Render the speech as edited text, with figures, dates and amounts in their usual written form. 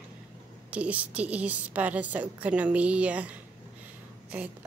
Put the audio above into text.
Tiis-tiis para sa ekonomiya. Kahit